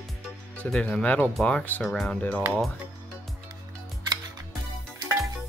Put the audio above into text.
So there's a metal box around it all.